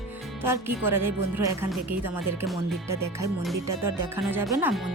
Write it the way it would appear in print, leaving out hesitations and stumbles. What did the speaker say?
তো আর কি করা যায় বন্ধুরা, এখান থেকেই তোমাদেরকে মন্দিরটা দেখাই। মন্দিরটা তো আর দেখানো যাবে না।